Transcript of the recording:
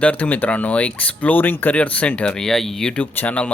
विद्यार्थी मित्रांनो, exploring career centre या यूट्यूब चॅनलमध्ये.